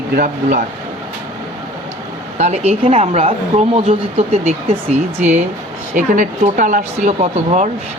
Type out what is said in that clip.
গ্রাফগুলো আঁকি। তাহলে এখানে আমরা ক্রমযোজিততে দেখতেছি যে এখানে টোটাল আসছিল কত ঘর?